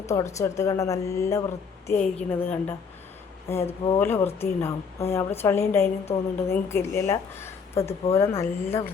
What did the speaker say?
തുടച്ചെടുത്ത് കണ്ട നല്ല വൃത്തിയായിരിക്കണത് കണ്ട, അതുപോലെ വൃത്തിയുണ്ടാവും. അവിടെ ചളി ഉണ്ടായിരുന്നു തോന്നുന്നുണ്ട് നിങ്ങൾക്ക് ഇല്ലല്ല. അപ്പോൾ ഇതുപോലെ നല്ല.